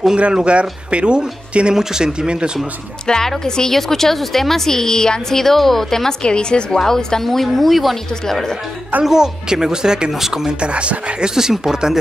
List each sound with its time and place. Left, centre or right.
0.3 s speech: right
1.8 s speech: centre
3.1 s a woman's voice: centre
6.2 s a woman's voice: left
7.2 s a woman's voice: centre
9.0 s speech: centre
10.6 s speech: right
11.2 s speech: centre